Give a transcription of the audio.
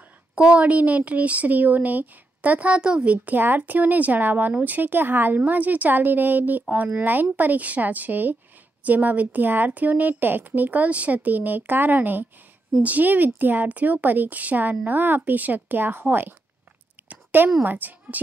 કોઓર્ડિનેટરશ્રીઓને તથા તો વિદ્યાર્થીઓને જણાવવાનું છે કે હાલમાં જે ચાલી રહેલી ઓનલાઈન પરીક્ષા છે, જેમાં વિદ્યાર્થીઓને ટેકનિકલ ક્ષતિને કારણે જે વિદ્યાર્થીઓ પરીક્ષા ન આપી શક્યા હોય, તેમજ જે